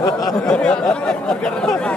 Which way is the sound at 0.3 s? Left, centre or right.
Centre.